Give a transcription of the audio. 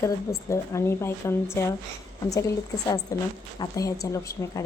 करत बसलं. आणि बायकांच्या आमच्या गल्लीत कसं असतं ना, आता ह्याच्या लक्ष्मी काढ.